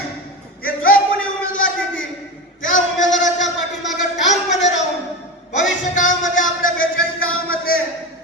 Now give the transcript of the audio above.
हे जो कोणी उमेदवार देतील त्या उमेदवाराच्या पाठीमागे ठामपणे राहून भविष्य काळामध्ये आपल्या 42 गावामध्ये.